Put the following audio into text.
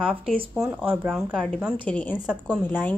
Half tea spoon और brown cardamom 3। इन सबको मिलाएंगे।